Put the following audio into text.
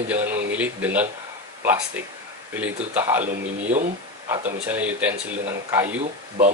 Jangan memilih dengan plastik. Pilih itu entah aluminium atau misalnya utensil dengan kayu, bambu.